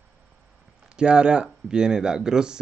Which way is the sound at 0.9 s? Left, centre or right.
Centre.